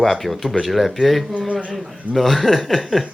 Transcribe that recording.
Łapią, tu będzie lepiej. No.